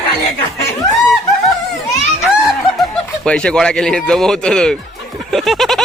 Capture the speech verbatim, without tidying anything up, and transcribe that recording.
पैसे गोळा केले जमवतो.